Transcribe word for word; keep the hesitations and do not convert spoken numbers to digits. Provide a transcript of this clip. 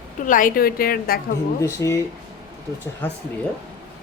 একটু লাইট ওয়েটের দেখাবো। ভিনদেশি, এটা হচ্ছে হাসলি, হ্যাঁ।